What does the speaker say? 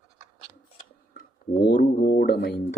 ஒரு கோடமைந்த.